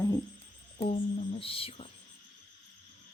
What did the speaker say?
नाही. ओम नमः शिवाय.